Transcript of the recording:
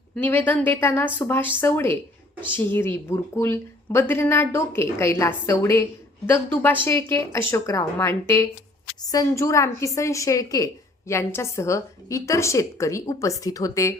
निवेदन देताना सुभाष सवडे, शिहिरी बुरकुल, बद्रीनाथ डोके, कैलास सवडे, दगदुबा शेळके, अशोकराव मांटे, संजू रामकिसन शेळके यांच्यासह इतर शेतकरी उपस्थित होते.